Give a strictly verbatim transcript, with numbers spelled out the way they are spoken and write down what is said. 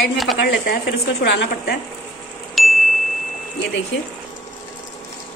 Side में पकड़ लेता है, फिर उसको छुड़ाना पड़ता है। ये देखिए।